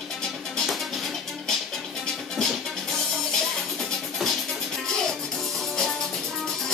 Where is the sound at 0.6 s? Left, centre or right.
Centre.